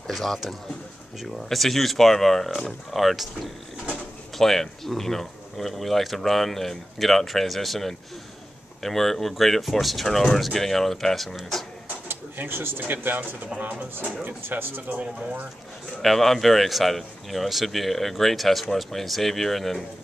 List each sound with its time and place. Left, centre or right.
0.1 s speech: centre
12.1 s speech: right
16.0 s speech: centre